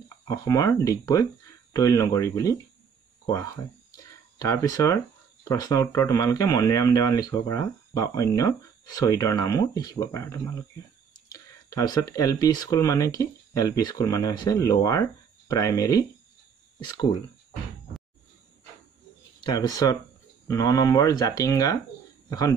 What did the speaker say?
অসমৰ ডিগবৈক তৈল নগৰী বুলি কোৱা হয়। তাৰপিছৰ প্ৰশ্নৰ উত্তৰ তোমালোকে মণিৰাম দেৱান লিখিব পাৰা বা অন্য শ্বহীদৰ নামো লিখিব পাৰা তোমালোকে। তাৰপিছত LP school মানে কি? LP school মানে হৈছে লোৱাৰ প্ৰাইমেৰী স্কুল। তাৰপিছত 9 নম্বৰ, জাতিংগা এখন।